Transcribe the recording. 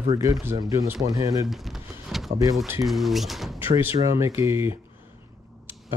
Good because I'm doing this one-handed. I'll be able to trace around, make a